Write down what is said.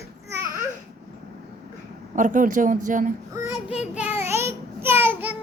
ഉറക്കെ വിളിച്ചോ മുത്തച്ഛാന്ന്.